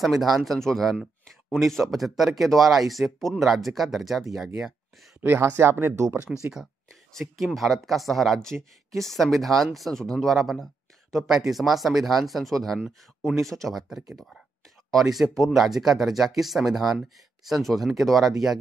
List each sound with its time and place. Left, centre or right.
0.0 s speech: centre
5.2 s speech: right
6.3 s speech: centre
7.2 s speech: centre